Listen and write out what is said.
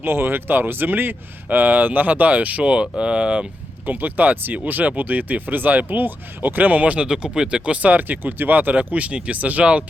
1 гектару землі. Нагадаю, що комплектації вже буде йти фреза і плуг. Окремо можна докупити косарки, культиватори, окучники, сажалки.